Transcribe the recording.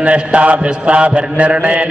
निष्ठाभिस्ताभिर्निर्णेन।